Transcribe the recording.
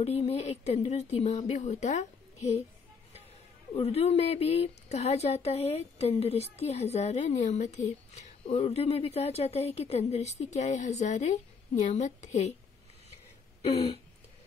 में एक तंदुरुस्त दिमाग भी होता है। उर्दू में भी कहा जाता है तंदुरुस्ती हज़ारों नियामत है। और उर्दू में भी कहा जाता है कि तंदुरुस्ती क्या है, हज़ारें नियामत है।